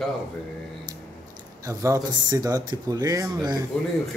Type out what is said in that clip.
עברת סדרת טיפולים. סדרת טיפולים.